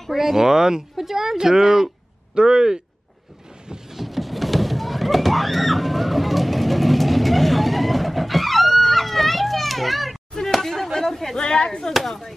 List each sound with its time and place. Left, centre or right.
0.1 s speech: centre
0.4 s speech: centre
2.3 s speech: right
3.9 s a sound: centre
10.4 s chop: centre
11.3 s speech: left
11.9 s speech: centre